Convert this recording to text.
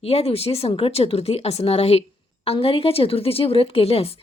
या दिवशी संकट चतुर्थी असणार आहे. अंगारिका चतुर्थीचे व्रत केल्यास.